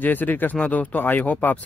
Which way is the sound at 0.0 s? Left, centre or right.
Left.